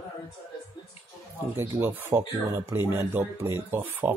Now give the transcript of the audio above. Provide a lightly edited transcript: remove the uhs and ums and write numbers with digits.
You can give a fuck you wanna play me and dub plate. Go fuck.